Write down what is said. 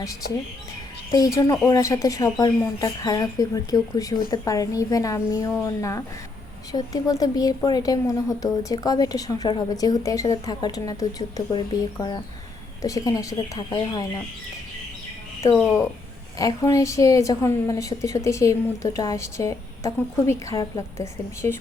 আসছে। তো এই জন্য ওর সাথে সবার মনটা খারাপ, এবার কেউ খুশি হতে পারেনি, ইভেন আমিও না। সত্যি বলতে বিয়ের পর এটাই মনে হতো যে কবে একটা সংসার হবে, যেহেতু একসাথে থাকার জন্য এত যুদ্ধ করে বিয়ে করা, তো সেখানে একসাথে থাকাই হয় না। তো এখন এসে যখন মানে সত্যি সত্যি সেই মুহূর্তটা আসছে তখন খুবই খারাপ লাগতেছে, বিশেষ।